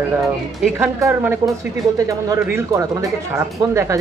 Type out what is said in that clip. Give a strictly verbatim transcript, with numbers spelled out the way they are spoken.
এখানকার মানে কোনো স্মৃতি বলতে যেমন ধরো রিল করা, তোমাদেরকে সারাক্ষণ দেখা।